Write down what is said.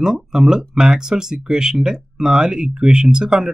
നമ്മൾ മാക്സ്വെൽസ് ഇക്വേഷന്റെ 4 ഇക്വേഷൻസ്.